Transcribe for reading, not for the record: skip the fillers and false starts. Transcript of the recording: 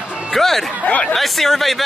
Good. Good. Nice to see everybody back.